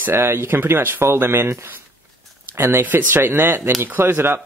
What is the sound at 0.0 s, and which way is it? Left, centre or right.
Speech, right.